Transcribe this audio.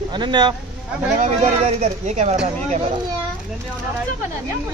Ananya. Ananya ma'am इधर इधर इधर, ये कैमरा मैम, ये कैमरा।